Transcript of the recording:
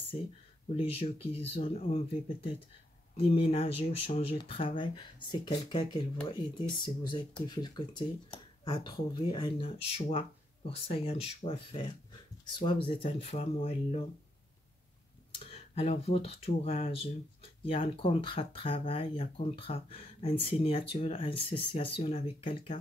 Ou les gens qui ont envie peut-être déménager ou changer de travail, c'est quelqu'un qui va aider si vous êtes difficulté à trouver un choix. Pour ça, il y a un choix à faire. Soit vous êtes une femme ou un homme. Alors, votre entourage, il y a un contrat de travail, il y a un contrat, une signature, une association avec quelqu'un.